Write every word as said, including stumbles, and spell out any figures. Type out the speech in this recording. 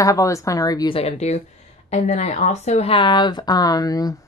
I have all those planner reviews I gotta do. And then I also have, um,